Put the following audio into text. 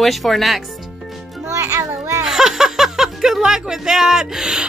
Wish for next? More LOL. Good luck with that.